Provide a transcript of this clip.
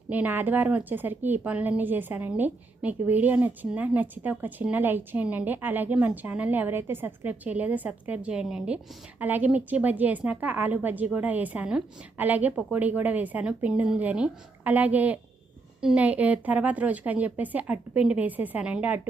నేను ఆదివారం వచ్చేసరికి ఈ పనులన్నీ చేశానండి. మీకు వీడియో నచ్చిందా? నచ్చితే ఒక చిన్న లైక్ చేయండి. అలాగే మన ఛానల్ని ఎవరైతే సబ్స్క్రైబ్ చేయలేదో సబ్స్క్రైబ్ చేయండి. అలాగే మిర్చి బజ్జీ వేసినాక ఆలు బజ్జీ కూడా వేసాను. అలాగే పకోడీ కూడా వేసాను పిండి ఉందని. అలాగే తర్వాత రోజుకని చెప్పేసి అట్టుపిండి వేసేసానండి. అట్టు.